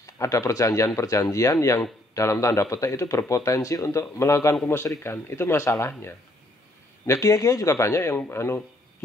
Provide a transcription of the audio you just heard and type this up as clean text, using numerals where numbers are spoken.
Ada perjanjian-perjanjian yang dalam tanda petik itu berpotensi untuk melakukan kemusyrikan. Itu masalahnya. Ya kiai-kiai juga banyak yang anu.